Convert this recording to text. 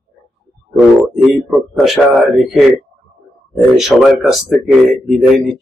তো এই প্রত্যাশা রেখে সবার কাছ থেকে বিদায় নিচ্ছি।